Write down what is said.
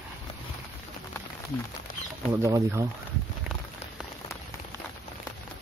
Olop jaga dikhao.